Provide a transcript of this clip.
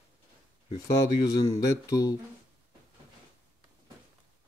Without using that tool.